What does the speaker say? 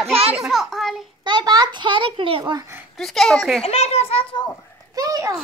Katte, Holly. Nej, bare katteglimmer. Du skal Okay. Men du har taget to.